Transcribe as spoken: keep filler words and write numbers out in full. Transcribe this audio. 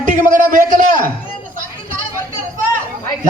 ಹೊಟ್ಟಿಗೆ ಮಗನ ಬೇಕಲ್ಲ.